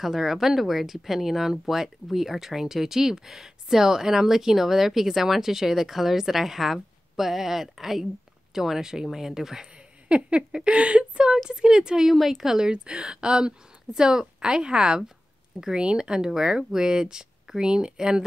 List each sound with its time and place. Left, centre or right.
0.0 s speech: centre
10.0 s speech: centre